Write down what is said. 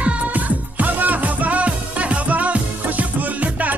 हवा हवा हवा खुशबू लुटा।